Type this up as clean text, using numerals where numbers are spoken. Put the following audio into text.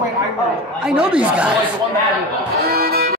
I know these guys.